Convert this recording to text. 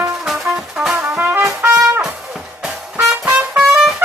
(no speech)